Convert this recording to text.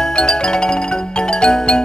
(no speech)